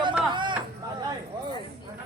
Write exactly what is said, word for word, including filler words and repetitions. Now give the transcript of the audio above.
அம்மா.